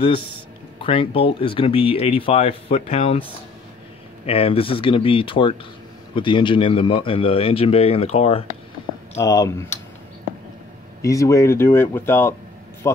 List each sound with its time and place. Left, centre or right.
0.7 s a man's voice: left
4.3 s a man's voice: left
9.2 s speech: centre
11.0 s speech: centre